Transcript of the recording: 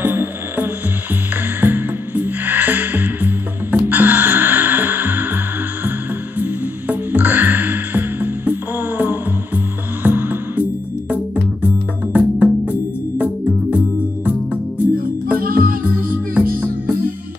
Your body speaks to me.